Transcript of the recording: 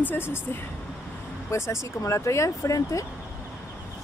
Entonces, pues así como la traía de frente.